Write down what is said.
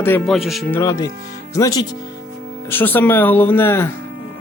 Я бачу, що він радий. Значить, що саме головне.